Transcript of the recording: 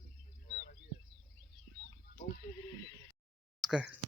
काय?